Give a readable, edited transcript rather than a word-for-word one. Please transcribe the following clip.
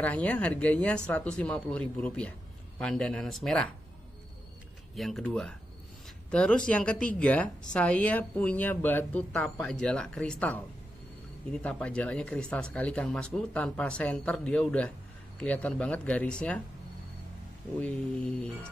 Merahnya harganya Rp150.000. Panda nanas merah. Yang kedua. Terus yang ketiga, saya punya batu tapak jalak kristal. Ini tapak jalaknya kristal sekali Kang Masku, tanpa senter dia udah kelihatan banget garisnya. Wih,